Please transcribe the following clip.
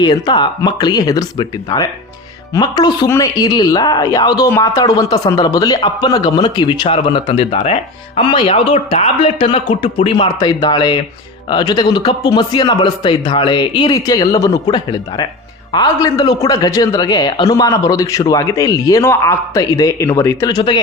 ಅಂತ ಮಕ್ಕಳಿಗೆ ಹೆದರಿಸ್ಬಿಟ್ಟಿದ್ದಾರೆ. ಮಕ್ಕಳು ಸುಮ್ಮನೆ ಇರಲಿಲ್ಲ. ಯಾವುದೋ ಮಾತಾಡುವಂಥ ಸಂದರ್ಭದಲ್ಲಿ ಅಪ್ಪನ ಗಮನಕ್ಕೆ ಈ ವಿಚಾರವನ್ನು ತಂದಿದ್ದಾರೆ. ಅಮ್ಮ ಯಾವುದೋ ಟ್ಯಾಬ್ಲೆಟ್ ಅನ್ನ ಕುಟ್ಟು ಪುಡಿ ಮಾಡ್ತಾ ಇದ್ದಾಳೆ, ಜೊತೆಗೆ ಒಂದು ಕಪ್ಪು ಮಸಿಯನ್ನ ಬಳಸ್ತಾ ಇದ್ದಾಳೆ, ಈ ರೀತಿಯ ಎಲ್ಲವನ್ನು ಕೂಡ ಹೇಳಿದ್ದಾರೆ. ಆಗ್ಲಿಂದಲೂ ಕೂಡ ಗಜೇಂದ್ರಗೆ ಅನುಮಾನ ಬರೋದಕ್ಕೆ ಶುರುವಾಗಿದೆ, ಇಲ್ಲಿ ಏನೋ ಆಗ್ತಾ ಇದೆ ಎನ್ನುವ ರೀತಿಯಲ್ಲಿ. ಜೊತೆಗೆ.